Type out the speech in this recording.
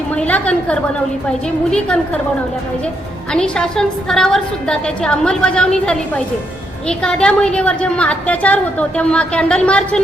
महिला कणखर बनवली पाहिजे, मुली कणखर बनवल्या पाहिजे आणि शासन स्तरावर सुद्धा त्याची अंमलबजावणी झाली पाहिजे. एखाद्या महिलेवर जेव्हा अत्याचार होतो तेव्हा कॅन्डल मार्च.